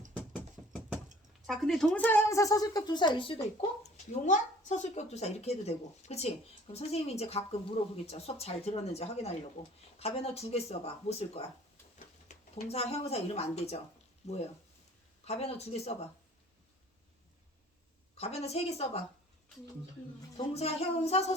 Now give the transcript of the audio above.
자, 근데 동사, 형용사, 서술격 조사일 수도 있고 용언, 서술격 조사 이렇게 해도 되고, 그치? 그럼 선생님이 이제 가끔 물어보겠죠. 수업 잘 들었는지 확인하려고. 가변어 두 개 써봐. 뭐 쓸 거야? 동사, 형용사 이러면 안 되죠. 뭐예요? 가변어 두 개 써봐. 가변어 세 개 써봐. 동사, 형용사,